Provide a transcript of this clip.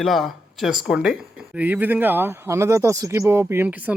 ఇలా చేసుకోండి. ఈ విధంగా అన్నదాత సుఖీభవ పిఎం కిసాన్.